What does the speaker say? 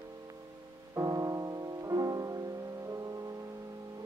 (no speech)